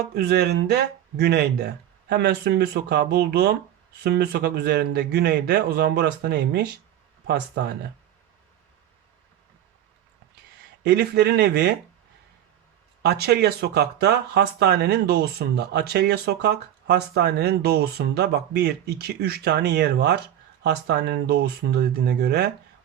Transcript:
Üzerinde güneyde. Hemen Sümbül Sokağı buldum. Sümbül Sokak üzerinde güneyde. O zaman burası da neymiş? Pastane. Eliflerin evi Açelya Sokak'ta hastanenin doğusunda. Açelya Sokak hastanenin doğusunda. Bak 1, 2, 3 tane yer var. Hastanenin doğusunda dediğine göre.